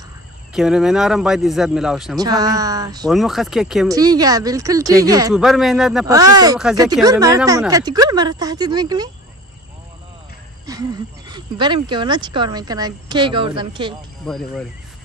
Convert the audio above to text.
کمره‌من هم باید عزت ملاو شنه، مفهمی؟ چشم. اونمو قس که ٹھیک ہے، بالکل ٹھیک ہے. یوتیوبر محنت نه، پس اونمو قس یک کمره‌من هم مونه. کتی گل مرا تهدید می‌کنی؟ بریم که اونا چی کار می‌کنه. کیک آوردن، کیک. بری، بری.